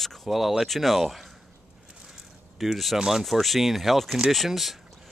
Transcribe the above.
Well, I'll let you know. Due to some unforeseen health conditions,